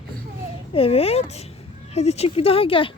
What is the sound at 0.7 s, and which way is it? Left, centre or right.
Speech, left.